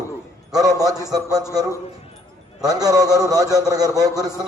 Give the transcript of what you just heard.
గౌరవ మాజీ సర్పంచ్ గారు రంగారావు గారు, రాజేంద్ర గారు బహుకరిస్తున్నారు.